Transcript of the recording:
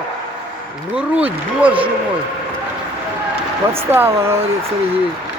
В грудь, боже мой. Подстава, говорит Сергей.